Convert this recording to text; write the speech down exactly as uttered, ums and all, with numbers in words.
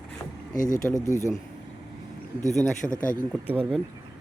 এই যে এটা হলো দুইজন, দুজন একসাথে কায়াকিং করতে পারবেন।